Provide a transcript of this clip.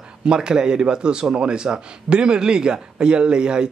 Mar kale ayaa dhibaatada soo noqonaysaa. Premier League ayaa la leeyahay.